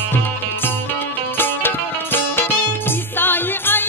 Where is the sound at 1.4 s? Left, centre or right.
Left.